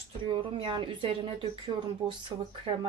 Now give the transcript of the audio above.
Yani üzerine döküyorum bu sıvı krema.